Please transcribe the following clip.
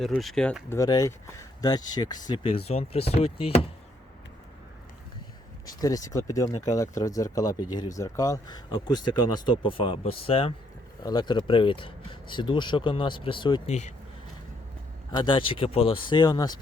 Ручки дверей, датчик сліпих зон присутній. 4 стеклопідйомника, електродзеркала, підігрів зеркал. Акустика у нас топова Bose, електропривід сідушок у нас присутній. А датчики полоси у нас.